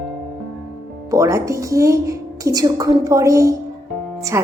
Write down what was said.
পড়াতে গিয়ে কিছুক্ষণ পরেই।